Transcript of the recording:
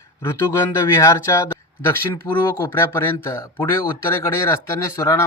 ऋतुगंध विहारच्या दक्षिण-पूर्व कोपऱ्यापर्यंत, पुढे उत्तरेकडे रस्त्याने सुराणा.